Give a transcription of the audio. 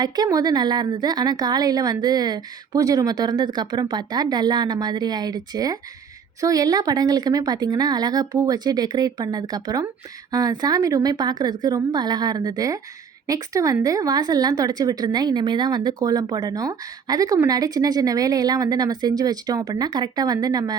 வைக்கும் போது நல்லா இருந்தது. ஆனால் காலையில் வந்து பூஜை ரூமை திறந்ததுக்கப்புறம் பார்த்தா டல்லான மாதிரி ஆயிடுச்சு. ஸோ எல்லா படங்களுக்குமே பார்த்திங்கன்னா அழகாக பூ வச்சு டெக்கரேட் பண்ணதுக்கப்புறம் சாமி ரூமே பார்க்குறதுக்கு ரொம்ப அழகாக இருந்தது. நெக்ஸ்ட்டு வந்து வாசல்லாம் தொடச்சி விட்டுருந்தேன். இனிமேல் தான் வந்து கோலம் போடணும். அதுக்கு முன்னாடி சின்ன சின்ன வேலையெல்லாம் வந்து நம்ம செஞ்சு வச்சிட்டோம் அப்படின்னா கரெக்டாக வந்து நம்ம.